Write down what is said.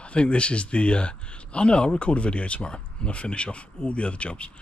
I think this is the, oh no, I'll record a video tomorrow and I'll finish off all the other jobs.